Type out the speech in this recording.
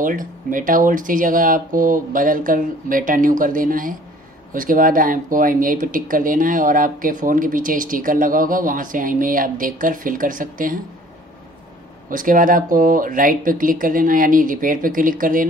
Old, Meta old की जगह आपको बदल कर मेटा न्यू कर देना है। उसके बाद आपको IMEI पे टिक कर देना है और आपके फ़ोन के पीछे स्टिकर लगा होगा, वहाँ से IMEI आप देखकर फिल कर सकते हैं। उसके बाद आपको राइट पे क्लिक कर देना, यानी रिपेयर पे क्लिक कर देना।